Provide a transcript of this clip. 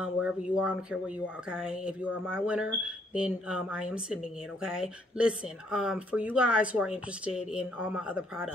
Wherever you are, I don't care where you are, okay? If you are my winner, then I am sending it, okay? Listen, for you guys who are interested in all my other products,